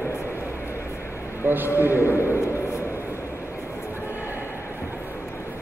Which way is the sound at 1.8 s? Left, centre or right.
Right.